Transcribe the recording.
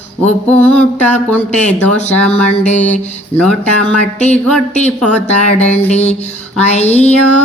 ఉప్పు ముట్టకుంటే దోషమండి, నోట మట్టి కొట్టిపోతాడండి. అయ్యో.